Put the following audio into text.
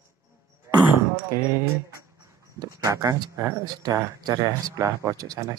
Oke, untuk belakang juga sudah cer ya, sebelah pojok sana.